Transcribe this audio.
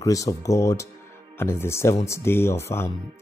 Grace of God, and it's the seventh day of